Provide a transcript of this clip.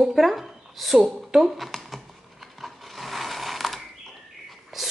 Sopra, sotto.